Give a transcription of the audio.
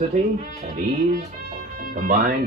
And ease, combined.